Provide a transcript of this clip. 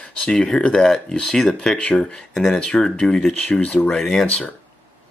So you hear that, you see the picture, and then it's your duty to choose the right answer.